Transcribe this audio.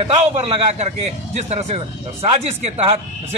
नेताओं पर लगा करके जिस तरह से साजिश के तहत।